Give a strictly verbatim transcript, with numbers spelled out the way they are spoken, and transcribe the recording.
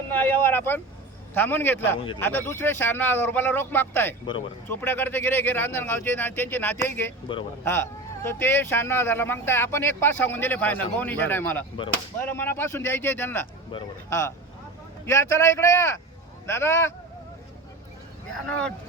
व्यवहार आपण थांबून घेतला. थांबून घेतला. आता दुसरे शहाण्णव हजार रुपयाला रोख मागताय. बरोबर. चोपड्याकडचे गिरे घे, रांजणगावचे ना- त्यांचे नाते घे. बरोबर. हा, तर ते शहाण्णव हजारला मागताय. आपण एक पाच सांगून दिले फायनल बोवणीच्या टायमाला. बरोबर. बरं, मनापासून द्यायचे त्यांना. बरोबर. हा, या, चला इकडे या दादा.